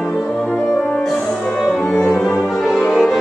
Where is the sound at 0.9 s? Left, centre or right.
Centre.